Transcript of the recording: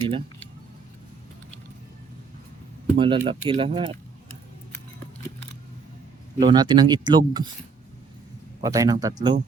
Nila. Malalaki lahat. Halo natin ng itlog. Kuha tayo ng tatlo.